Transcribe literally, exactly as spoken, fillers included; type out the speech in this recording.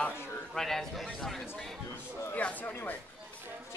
Right as Yeah, so anyway.